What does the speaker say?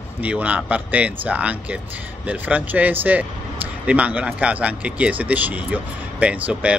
Di una partenza anche del francese. Rimangono a casa anche Chiesa e De Sciglio, penso per